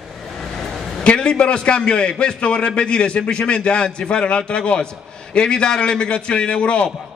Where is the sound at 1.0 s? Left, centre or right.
Centre.